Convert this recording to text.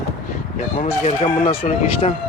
Yapmamız gereken bundan sonraki işlem.